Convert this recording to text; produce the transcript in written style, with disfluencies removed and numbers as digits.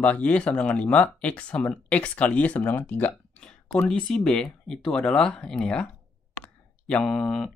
Y sama dengan 5, X kali Y sama dengan 3. Kondisi B itu adalah ini ya, yang